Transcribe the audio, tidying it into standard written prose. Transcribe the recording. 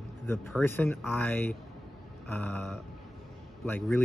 The person I like really